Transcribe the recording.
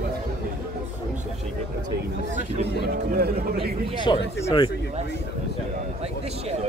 She hit the team. She didn't want to become another. Sorry. Sorry. Like this year.